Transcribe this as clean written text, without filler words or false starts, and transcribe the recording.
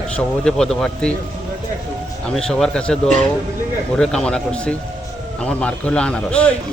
সভাপতি পদপ্রার্থী, আমি সবার কাছে দোয়া ও ভোটের কামনা করছি। আমার মার্ক হলো আনারস।